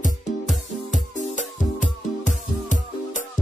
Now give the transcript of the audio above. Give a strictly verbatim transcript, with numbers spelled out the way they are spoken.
(no speech)